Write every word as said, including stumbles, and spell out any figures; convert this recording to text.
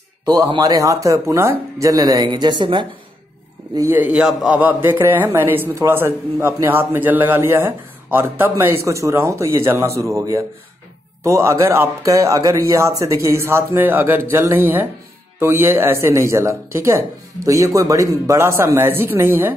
तो हमारे हाथ पुनः जलने लगेंगे। जैसे मैं ये, ये अब, अब आप देख रहे हैं, मैंने इसमें थोड़ा सा अपने हाथ में जल लगा लिया है और तब मैं इसको छू रहा हूं तो ये जलना शुरू हो गया। तो अगर आपका अगर ये हाथ से देखिए, इस हाथ में अगर जल नहीं है तो ये ऐसे नहीं जला, ठीक है। तो ये कोई बड़ी बड़ा सा मैजिक नहीं है।